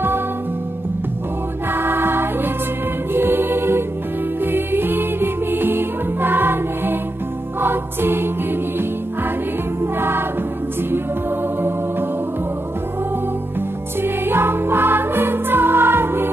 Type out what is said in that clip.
오 나의 주님, 그 이름이 온 땅에 어찌 그리 아름다운지요. 주의 영광은 저 하늘.